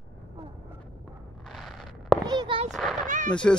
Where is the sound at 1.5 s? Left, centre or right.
Centre.